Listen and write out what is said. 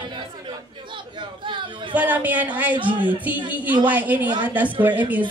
Follow me on IG, TEEYNA_MUZ.